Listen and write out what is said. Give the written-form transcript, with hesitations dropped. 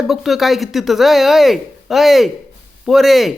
बघतोय काय की तिथंच. अय अय अय पोरे.